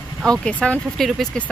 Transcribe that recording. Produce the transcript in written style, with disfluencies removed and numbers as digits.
Okay, 750 రూపీస్కి ఇస్తారు.